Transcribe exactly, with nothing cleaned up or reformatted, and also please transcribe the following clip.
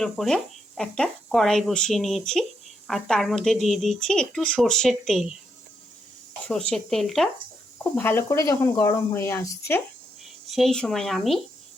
ওপরে একটা কড়াই বসিয়ে নিয়েছি, আর তার মধ্যে দিয়ে দিচ্ছি একটু সর্ষের তেল। সর্ষের তেলটা খুব ভালো করে যখন গরম হয়ে আসছে, সেই সময় আমি